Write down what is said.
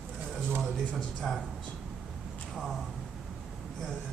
As one of the defensive tackles. And